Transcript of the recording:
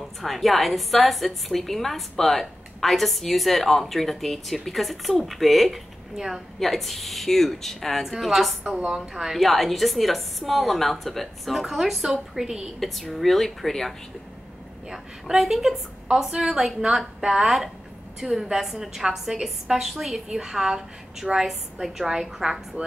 Time. Yeah, and it says it's sleeping mask, but I just use it during the day too because it's so big. Yeah. Yeah, it's huge and it's gonna last a long time. Yeah, and you just need a small amount of it. So and the color's so pretty. It's really pretty actually. Yeah, but I think it's also like not bad to invest in a chapstick, especially if you have dry cracked lips.